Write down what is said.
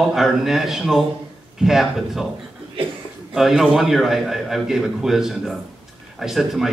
Our national capital. You know, one year I gave a quiz and I said to my